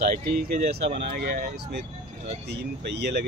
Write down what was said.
Cycle के जैसा बनाया गया है। इसमें तीन पहिए लगे।